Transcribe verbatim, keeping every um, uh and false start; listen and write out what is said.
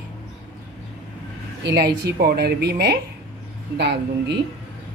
इलायची पाउडर भी मैं डाल दूँगी।